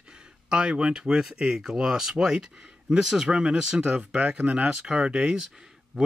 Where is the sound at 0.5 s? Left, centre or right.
Centre.